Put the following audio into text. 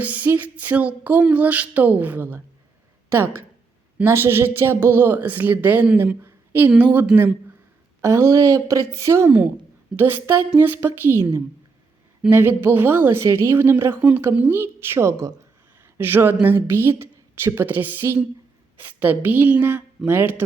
Всіх цілком влаштовувала. Так, наше життя було зліденним і нудним, але при цьому достатньо спокійним. Не відбувалося рівним рахунком нічого, жодних бід чи потрясінь, стабільна мертва.